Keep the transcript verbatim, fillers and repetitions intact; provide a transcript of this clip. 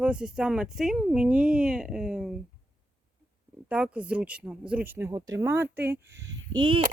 Саме цим мені е, так зручно, зручно його тримати. І